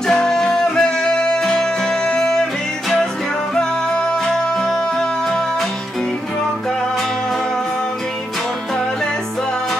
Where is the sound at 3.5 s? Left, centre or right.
Centre.